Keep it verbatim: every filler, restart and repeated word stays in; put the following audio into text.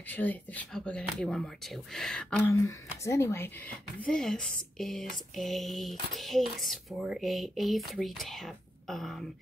Actually, there's probably gonna be one more too. Um, so anyway, this is a case for a A three tab, um,